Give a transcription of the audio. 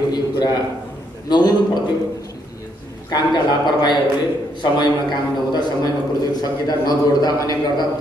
यो कुरा नहुनु पर्थ्यो। कामका लापरवाहीहरूले समयमा काम नहुँदा, समयमा प्रोजेक्ट सकिँदा, नजोड्दा, अनेक गर्दा।